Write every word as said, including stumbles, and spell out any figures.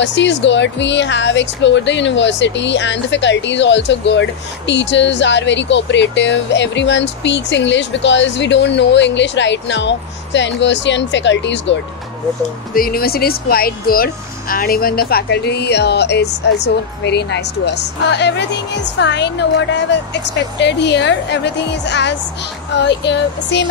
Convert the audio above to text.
University is good. We have explored the university and the faculty is also good. Teachers are very cooperative. Everyone speaks English because we don't know English right now. So university and faculty is good. The university is quite good and even the faculty uh, is also very nice to us. Uh, everything is fine. What I have expected here, everything is as uh, uh, same.